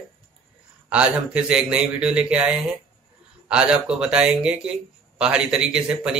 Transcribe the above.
आज हम फिर से एक नई वीडियो लेके आए हैं। आज आपको बताएंगे कि पहाड़ी तरीके से पनीर।